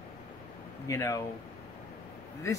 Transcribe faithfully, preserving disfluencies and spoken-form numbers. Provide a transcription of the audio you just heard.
You know, this.